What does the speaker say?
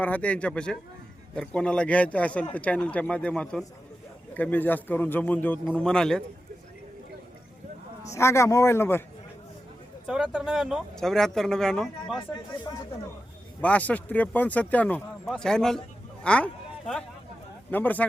राहते यांच्यापाशी. तर कोणाला घ्यायचं असेल तर चॅनलच्या माध्यमातून कमी जास्त करून जमून देऊत म्हणून म्हणालेत. सांगा mobile number. 7499. 7499. 625397. 625397. Channel हा नंबर सांगा.